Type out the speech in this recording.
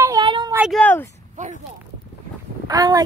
I don't like those. Fireball. I like.